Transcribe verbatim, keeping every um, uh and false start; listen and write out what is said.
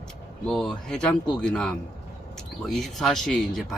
뭐 해장국이나 뭐 이십사 시 이제.